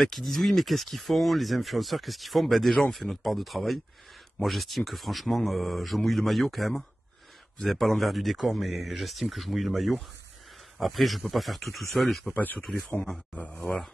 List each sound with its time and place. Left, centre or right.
0.0 s speech: centre
13.3 s speech: left
13.6 s speech: centre